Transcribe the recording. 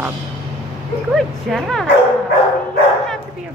Good job. See, you don't have to be